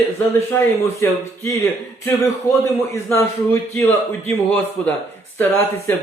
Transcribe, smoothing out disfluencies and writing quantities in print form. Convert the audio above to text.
Залишаємося в тілі, чи виходимо із нашого тіла у дім Господа, старатися.